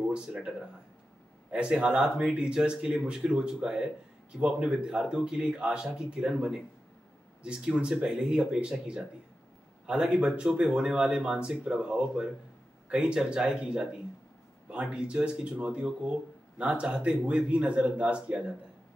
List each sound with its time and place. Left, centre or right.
0.0 s speech: centre
1.5 s speech: centre